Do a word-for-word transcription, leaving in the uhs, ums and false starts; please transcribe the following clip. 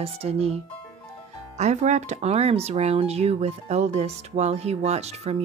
Destiny. I've wrapped arms round you with Eldest while he watched from.